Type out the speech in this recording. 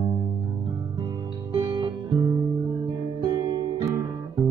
(no speech)